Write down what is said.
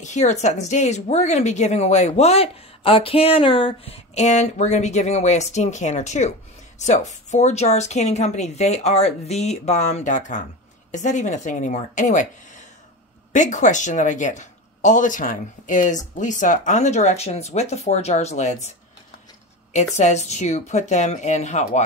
Here at Sutton's Days, we're going to be giving away what? A canner. And we're going to be giving away a steam canner too. So, 4 Jars Canning Company, they are thebomb.com. Is that even a thing anymore? Anyway, big question that I get all the time is, Lisa, on the directions with the 4 Jars lids, it says to put them in hot water.